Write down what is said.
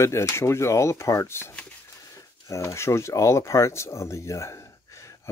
It shows you all the parts. Shows you all the parts of the.